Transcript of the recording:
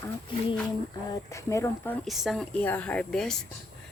Akin at meron pang isang i-harvest.